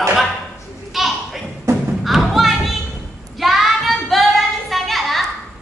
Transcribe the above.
Awak. Eh, awak ni jangan berani sangat lah.